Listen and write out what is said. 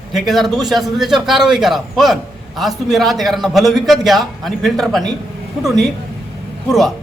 ठेकेदार दोषी असेल तर त्याच्यावर कारवाई करा, पण आज तुम्ही राहतेकरांना भलं विकत घ्या आणि फिल्टर पाणी कुठूनही पुरवा.